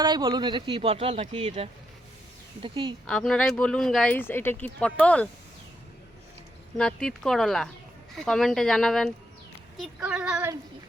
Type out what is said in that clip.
আপনারাই বলুন এটা কি পটল নাকি এটা এটা কি? আপনারাই বলুন গাইস, এটা কি পটল না তিত করলা? কমেন্টে জানাবেন। তিত করলা আবার কি?